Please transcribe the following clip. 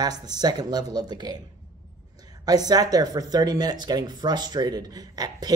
Past the second level of the game. I sat there for 30 minutes getting frustrated at